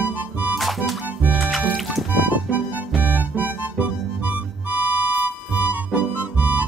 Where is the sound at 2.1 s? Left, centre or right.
Right.